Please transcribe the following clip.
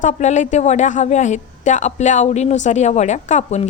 आपल्याला इथे वड्या हव्या आहेत त्या आपल्या आवडीनुसार या वड्या कापून.